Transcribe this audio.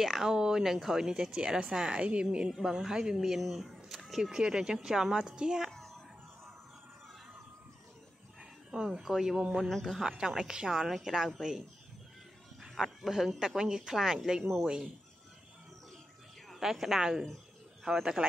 អូយនឹងក្រោយនេះត្រជាក់ដល់សារអីវាមានបឹងហើយវាមានខៀវខៀវដល់អញ្ចឹងខ្យល់មកត្រជាក់អូអង្គុយយមុនហ្នឹងគឺហក់ចង់ឲ្យខ្យល់ហើយក្តៅពេកអត់បើរឿងទឹកវិញគេខ្លាចលេខ1តែក្តៅហើយតែកន្លែង។